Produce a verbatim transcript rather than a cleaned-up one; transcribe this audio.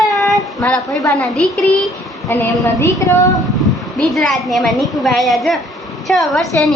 મારા ફોઈબાના દીકરી અને એમનો દીકરો બીજરાજ ને એમાં નિકુભાઈ જો છ વર્ષે.